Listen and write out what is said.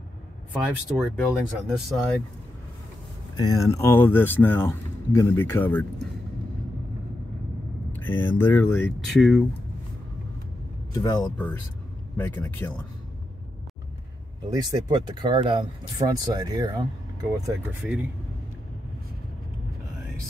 5-story buildings on this side, and all of this now going to be covered. And literally two developers making a killing. At least they put the card on the front side here, huh? Go with that graffiti. Nice.